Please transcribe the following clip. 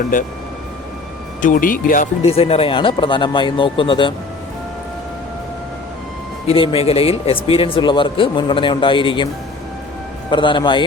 ഉണ്ട്. 2D graphic ഡിസൈനറെയാണ് പ്രധാനമായും നോക്കുന്നത്. ഇതേ മേഖലയിൽ എക്സ്പീരിയൻസ് ഉള്ളവർക്ക് മുൻഗണന ഉണ്ടായിരിക്കും. പ്രധാനമായും.